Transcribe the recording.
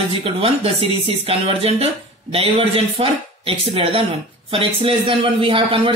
Is equal to 1, the series is convergent, divergent for x greater than 1. For x less than 1 we have convergent.